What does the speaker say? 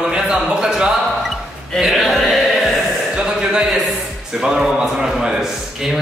皆さん、僕たちはエルナです。上特急会です。セパドラゴン松村智也です。ゲーム。